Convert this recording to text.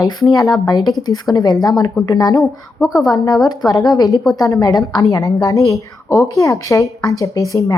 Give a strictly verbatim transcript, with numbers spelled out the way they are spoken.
వైఫ్ని అలా బయటకి తీసుకుని వెళ్దాం అనుకుంటున్నాను, ఒక వన్ అవర్ త్వరగా వెళ్ళిపోతాను మేడం అని అనగానే ఓకే అక్షయ్ అని చెప్పేసి.